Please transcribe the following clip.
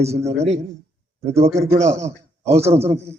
ఉన్నా కానీ ప్రతి ఒక్కరికి కూడా అవసరం.